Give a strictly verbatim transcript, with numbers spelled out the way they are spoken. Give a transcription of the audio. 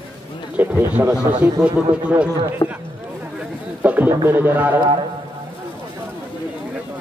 चलिए समस्या से कुछ तकलीफ में नजर आ रहा है।